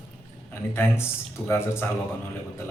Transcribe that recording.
आणि thanks तू गाजरचा हलवा बनवल्याबद्दल.